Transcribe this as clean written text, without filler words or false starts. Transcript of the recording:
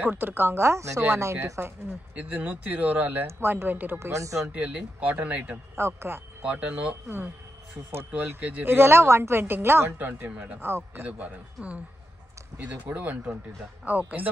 கொடுத்துருக்காங்க. ஸோ 195. இது 120 ரூபால. 120 rupees. 120 ಅಲ್ಲಿ cotton item. Okay. Cotton 12 kg. இதெல்லாம் 120ங்களா? 120 மேடம். ஓகே. இது பாருங்க. இது கூட 120 தான். ஓகே. இந்த.